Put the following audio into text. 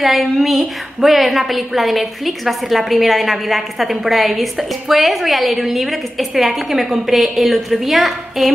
En mí voy a ver una película de Netflix, va a ser la primera de Navidad que esta temporada he visto. Después voy a leer un libro, que es este de aquí, que me compré el otro día en